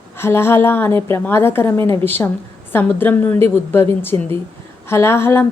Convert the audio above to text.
హలహల అనే ప్రమాదకరమైన విషం సముద్రం నుండి ఉద్భవించింది. హలాహలం.